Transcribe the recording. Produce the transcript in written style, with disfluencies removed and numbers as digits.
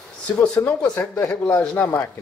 Se você não consegue dar regulagem na máquina,